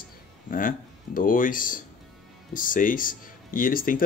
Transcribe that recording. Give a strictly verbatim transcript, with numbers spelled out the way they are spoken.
né? dois, o seis, e eles têm